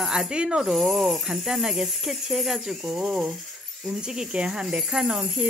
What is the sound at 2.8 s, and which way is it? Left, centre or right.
Cricket, right.